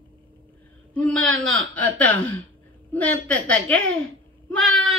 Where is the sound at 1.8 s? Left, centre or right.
Centre.